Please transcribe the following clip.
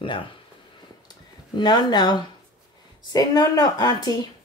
No. No, no. Say no, no, Auntie.